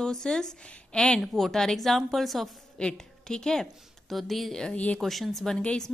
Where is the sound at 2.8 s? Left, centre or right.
Centre.